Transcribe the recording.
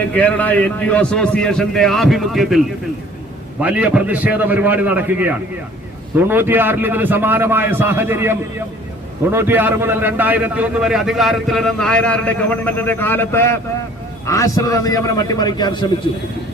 Kerala NGO അസോസിയേഷന്റെ ആഭിമുഖ്യത്തിൽ വലിയ പ്രതിഷേധ പരിപാടി നടക്കുകയാണ്. 96-ൽ ഇതിന് സമാനമായ സാഹചര്യം 96 മുതൽ 2001 വരെ അധികാരത്തിലിരുന്ന നായനാരുടെ ഗവൺമെന്റിന്റെ കാലത്ത് ആശ്രിത നിയമനം അട്ടിമറിക്കാൻ ശ്രമിച്ചു.